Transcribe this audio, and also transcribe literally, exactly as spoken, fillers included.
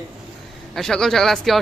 আর সকাল সকাল আজকে।